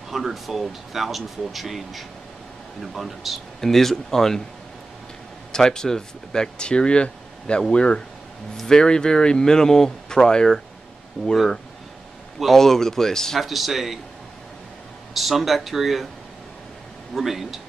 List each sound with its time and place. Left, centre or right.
0.1 s speech: centre
3.6 s speech: centre
5.5 s speech: centre
11.2 s speech: centre
12.4 s speech: centre
13.4 s speech: centre
15.1 s speech: centre
17.1 s speech: centre